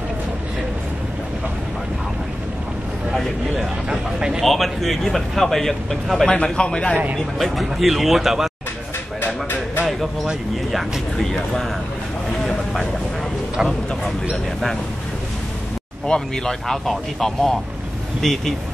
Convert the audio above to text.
อย่างนี้เลยเหรอ อ๋อมันคืออย่างนี้มันเข้าไปยังมันเข้าไป ไม่มันเข้าไม่ได้ตรงนี้มัน ไม่พี่รู้แต่ว่า ไม่ก็เพราะว่าอย่างนี้อยากให้เคลียร์ว่าไอ้เนี่ยมันไปยังไงเพราะมึงต้องเอาเรือเนี่ยนั่ง เพราะว่ามันมีรอยเท้าต่อที่ต่อหม้อ ที่